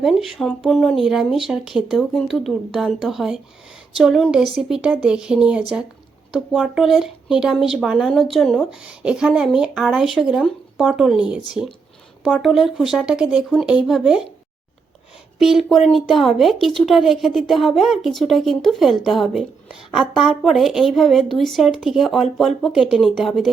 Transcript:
সম্পূর্ণ নিরামিষ আর খেতেও কিন্তু দুর্দান্ত হয়। চলুন রেসিপিটা দেখে নিয়ে যাক। তো পটলের নিরামিষ বানানোর জন্য এখানে আমি 250 গ্রাম পটল নিয়েছি। পটলের খোসাটাকে দেখুন এইভাবে পিল করে নিতে হবে, কিছুটা রেখে দিতে হবে আর কিছুটা কিন্তু ফেলতে হবে। আর তারপরে এইভাবে দুই সাইড থেকে অল্প অল্প কেটে নিতে হবে।